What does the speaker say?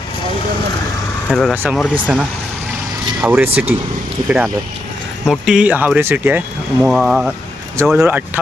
हे बघा, समोर दिसतं ना हावरे सिटी, इकडे आलो आहे. मोठी हावरे सिटी आहे. जवळजवळ.